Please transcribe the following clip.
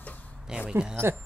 There we go.